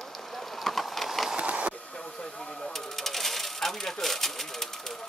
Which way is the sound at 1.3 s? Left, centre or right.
Right.